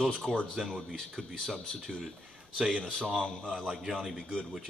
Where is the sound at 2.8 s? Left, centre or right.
Centre.